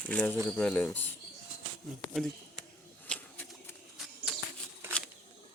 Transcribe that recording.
লেজের ব্যালেন্স। ওদিক।